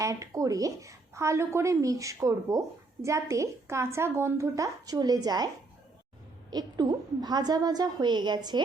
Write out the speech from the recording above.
Add করে ভালো করে মিক্স করব যাতে কাঁচা গন্ধটা চলে যায়। একটু ভাজা ভাজা হয়ে গেছে।